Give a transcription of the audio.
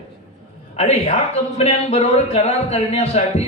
अरे, ह्या कंपन्यांबरोबर करार करण्यासाठी.